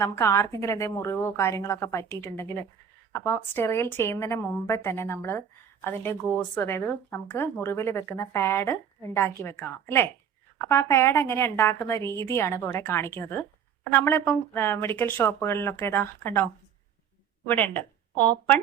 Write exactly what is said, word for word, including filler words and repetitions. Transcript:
നമുക്ക് ആർക്കെങ്കിലും എന്തെങ്കിലും മുറിവോ കാര്യങ്ങളൊക്കെ പറ്റിയിട്ടുണ്ടെങ്കിൽ അപ്പോൾ സ്റ്റെറൈൽ ചെയ്യുന്നതിന് മുമ്പേ തന്നെ നമ്മൾ അതിൻ്റെ ഗോസ്, അതായത് നമുക്ക് മുറിവിൽ വെക്കുന്ന പാഡ് ഉണ്ടാക്കി വെക്കണം അല്ലേ? അപ്പോൾ ആ പാഡ് എങ്ങനെ ഉണ്ടാക്കുന്ന രീതിയാണ് ഇപ്പോൾ ഇവിടെ കാണിക്കുന്നത്. അപ്പം നമ്മളിപ്പം മെഡിക്കൽ ഷോപ്പുകളിലൊക്കെ ഇതാ കണ്ടോ, ഇവിടെ ഉണ്ട് ഓപ്പൺ.